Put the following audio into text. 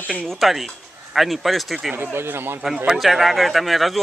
ઉતારી આની પરિસ્થિતિ અને પંચાયત આગળ તમે રજૂ.